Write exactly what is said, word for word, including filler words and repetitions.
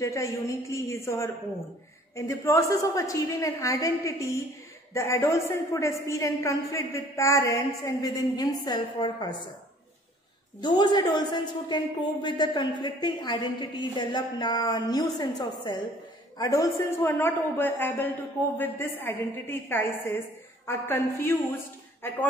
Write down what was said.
That are uniquely his or her own. In the process of achieving an identity, the adolescent could experience conflict with parents and within himself or herself. Those adolescents who can cope with the conflicting identity develop a new sense of self. Adolescents who are not able to cope with this identity crisis are confused. According